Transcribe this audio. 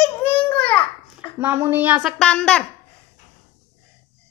मामू नहीं आ सकता अंदर।